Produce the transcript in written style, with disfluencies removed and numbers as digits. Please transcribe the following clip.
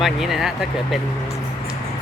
มาอย่างนี้นะฮะถ้าเกิดเป็น